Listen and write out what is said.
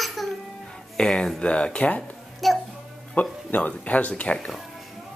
And the cat? No. What? No, how does the cat go?